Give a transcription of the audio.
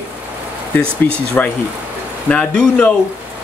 This species right here. Now I do know